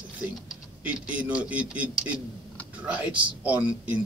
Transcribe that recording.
Thing. It rides on.